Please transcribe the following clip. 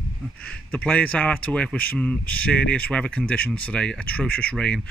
The players have had to work with some serious weather conditions today, atrocious rain.